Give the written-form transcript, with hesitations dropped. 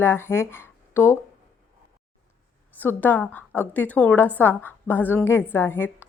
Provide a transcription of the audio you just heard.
आहे तो सुद्धा अगदी थोडासा भाजून घ्यायचा आहे.